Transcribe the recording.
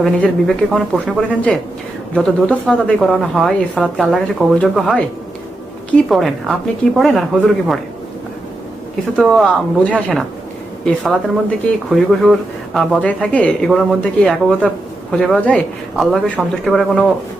তবে নিজের বিবেককে কখনো প্রশ্ন করেছেন যে যত দ্রুত সালাত আদায় করানো হয় এই সালাতকে আল্লাহর কাছে কবুলযোগ্য হয়? কি পড়েন আপনি, কি পড়েন আর হুজুর কি পড়ে, কিছু তো বুঝে আসে না। এই সালাতের মধ্যে কি খুশি খুশুর বজায় থাকে? এগুলোর মধ্যে কি একাগ্রতা খুঁজে পাওয়া যায়? আল্লাহকে সন্তুষ্ট করার কোনো